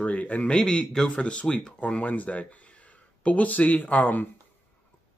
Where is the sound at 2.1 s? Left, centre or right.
Left.